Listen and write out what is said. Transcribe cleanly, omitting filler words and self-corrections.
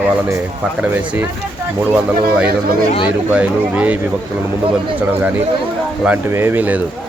వాళ్ళని పక్కన వేసి 300, 500, 1000 రూపాయలు VIP భక్తులను ముందు పంపించడం కానీ అలాంటివి ఏమీ లేదు.